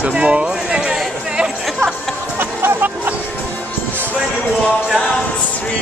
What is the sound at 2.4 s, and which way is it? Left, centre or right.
Music, right.